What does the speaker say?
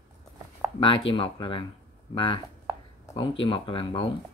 3 chia 1 là bằng 3, 4 chia 1 là bằng 4.